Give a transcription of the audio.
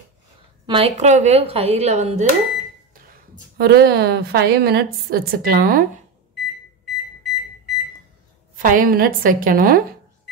Microwave ஹையில் வந்து ஒரு 5 மினிட்ஸ் வச்சுக்கலாம். 5 மினிட்ஸ் வைக்கணும்.